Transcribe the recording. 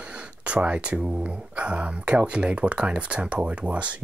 try to calculate what kind of tempo it was.